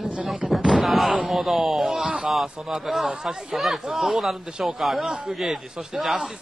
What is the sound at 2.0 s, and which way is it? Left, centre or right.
Speech, right.